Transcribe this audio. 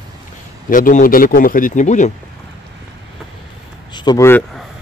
Я думаю, далеко мы ходить не будем, чтобы